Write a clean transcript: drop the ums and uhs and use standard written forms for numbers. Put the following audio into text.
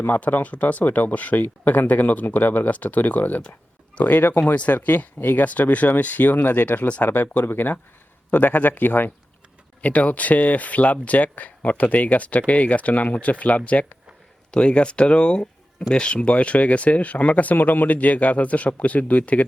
মাথার অংশটা আছে ওইটা অবশ্যই ওইখান থেকে নতুন করে আবার গাছটা তৈরি করা যাবে। তো এইরকম হয়েছে আর কি। এই গাছটার বিষয়ে আমি শিওর না যে এটা আসলে সার্ভাইভ করবে কিনা, তো দেখা যাক কি হয়। এটা হচ্ছে ফ্ল্যাপ জ্যাক, অর্থাৎ এই গাছটার নাম হচ্ছে ফ্ল্যাপ জ্যাক। তো এই গাছটারও বেশ বয়স হয়ে গেছে। আমার কাছে মোটামুটি যে গাছ আছে সব কিছু 2 থেকে